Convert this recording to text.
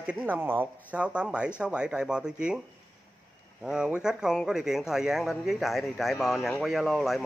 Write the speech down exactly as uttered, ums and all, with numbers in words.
Chín năm một sáu tám bảy sáu bảy trại bò Tư Chiến. À, quý khách không có điều kiện thời gian đến với trại thì trại bò nhận qua Zalo lại.